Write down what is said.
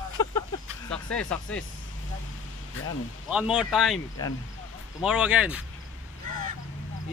Success, success. Yan. One more time. Yan. Tomorrow again.